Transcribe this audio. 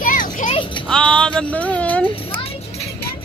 Okay. Oh, the moon. Mommy, do it again.